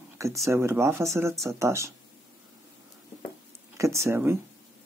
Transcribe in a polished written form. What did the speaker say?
كتساوي 4.19 كتساوي.